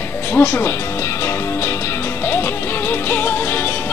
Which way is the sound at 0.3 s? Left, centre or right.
Left.